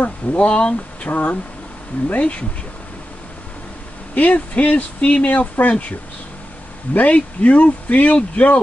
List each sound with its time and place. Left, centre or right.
0.0 s speech: left
0.5 s speech: left
1.1 s speech: left
4.1 s speech: left